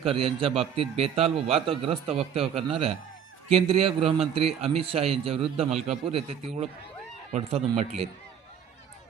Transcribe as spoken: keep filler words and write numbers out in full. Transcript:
यांच्या बाबतीत बेताल व वादग्रस्त वक्तव्य करणाऱ्या केंद्रीय गृहमंत्री अमित शहा यांच्याविरुद्ध मलकापूर येथे तीव्र पडसाद उमटलेत.